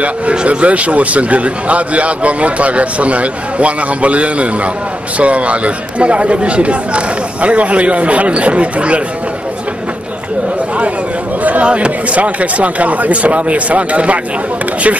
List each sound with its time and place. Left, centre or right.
0.3 s a man's voice: right
11.6 s a man's voice: right